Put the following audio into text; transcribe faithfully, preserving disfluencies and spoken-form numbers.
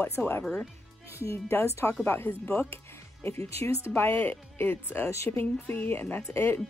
Whatsoever. He does talk about his book. If you choose to buy it, it's a shipping fee and that's it.